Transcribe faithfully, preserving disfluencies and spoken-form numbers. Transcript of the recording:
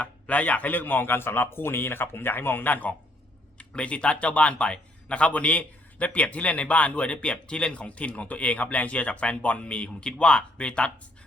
และอยากให้เลือกมองกันสำหรับคู่นี้นะครับผมอยากให้มองด้านของ เบซิตัสเจ้าบ้านไปนะครับวันนี้ได้เปรียบที่เล่นในบ้านด้วยได้เปรียบที่เล่นของถิ่นของตัวเองครับแรงเชียร์จากแฟนบอลมีผมคิดว่าเบซิตัส